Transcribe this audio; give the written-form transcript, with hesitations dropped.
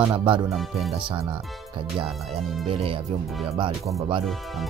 Bado nampenda sana Kajala, yani mbele ya vyombo vya habari kwamba bado.